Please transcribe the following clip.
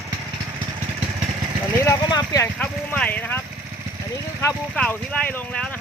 ตอนนี้เราก็มาเปลี่ยนคาบูใหม่นะครับ อันนี้คือคาบูเก่าที่ไล่ลงแล้วนะ